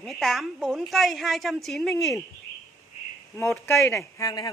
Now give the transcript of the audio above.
18, 4 cây 290.000. Một cây này, hàng này hàng.